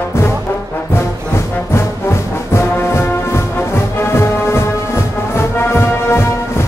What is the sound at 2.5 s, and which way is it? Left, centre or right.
Music, left.